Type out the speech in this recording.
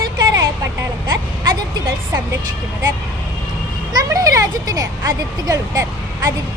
കാവൽക്കാരായ പട്ടാളക്കാർ അതിർത്തികൾ സംരക്ഷിക്കുന്നത്. നമ്മുടെ രാജ്യത്തിന് അതിർത്തികളുണ്ട്.